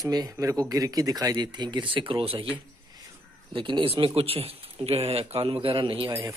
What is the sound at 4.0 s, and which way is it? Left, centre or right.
Speech, right.